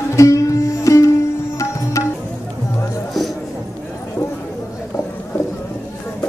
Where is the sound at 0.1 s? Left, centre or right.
Left.